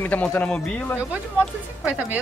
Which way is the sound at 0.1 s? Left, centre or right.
Left.